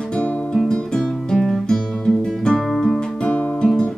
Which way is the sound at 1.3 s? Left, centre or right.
Centre.